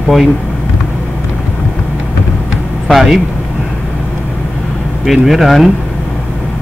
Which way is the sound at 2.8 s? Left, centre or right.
Centre.